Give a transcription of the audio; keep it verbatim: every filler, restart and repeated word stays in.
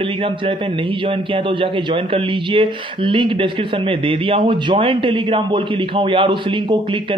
Telegram channel पे नहीं join किया है तो जाके ज्वाइन कर लीजिए, लिंक डिस्क्रिप्शन में दे दिया हूं। ज्वाइन टेलीग्राम बोल के लिखा हूं यार, उस लिंक को क्लिक कर।